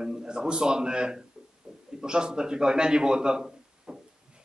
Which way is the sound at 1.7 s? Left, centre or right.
Centre.